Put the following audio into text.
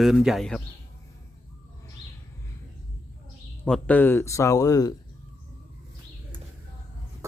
ดินใหญ่ครับ มอเตอร์ซาวเออร์